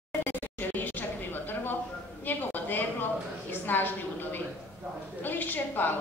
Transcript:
Tisuće lišća krilo drvo, njegovo deblo i snažni udovi. Lišće je palo.